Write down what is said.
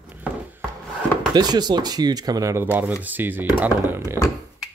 This just looks huge coming out of the bottom of the CZ. I don't know, man.